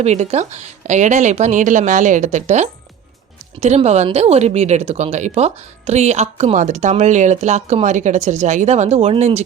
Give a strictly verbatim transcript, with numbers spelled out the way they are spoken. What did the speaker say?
பீடுக்கும் இடையில இப்போ நீடில் மேலே எடுத்துட்டு திரும்ப வந்து ஒரு பீடு எடுத்துக்கோங்க. இப்போது த்ரீ அக்கு மாதிரி, தமிழ் எழுத்தில் அக்கு மாதிரி கிடச்சிருச்சா? இதை வந்து ஒன்று இன்ச்சு.